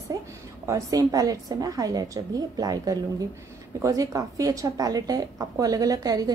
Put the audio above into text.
से, और same palette से मैं हाइलाइटर भी अप्लाई कर लूँगी because ये काफ़ी अच्छा पैलेट है, आपको अलग अलग कैरी।